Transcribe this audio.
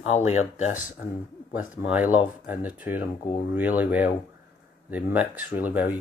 I layered this and with Mylove, and the two of them go really well. They mix really well.